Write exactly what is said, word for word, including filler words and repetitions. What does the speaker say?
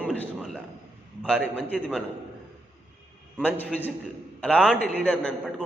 Minister మళ్ళా భారీ మంచిది, మన మంచి ఫిజిక్, అలాంటి లీడర్ నన్ను పట్టుకుని.